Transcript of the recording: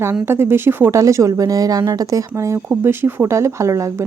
রান্নাটাতে বেশি ফোটালে চলবে না, এই রান্নাটাতে মানে খুব বেশি ফোটালে ভালো লাগবে।